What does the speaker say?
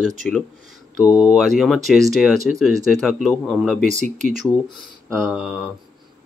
হচ্ছিলো। তো আজকে আমার চেস্ট ডে আছে, তো চেস্ট ডে থাকলেও আমরা বেসিক কিছু।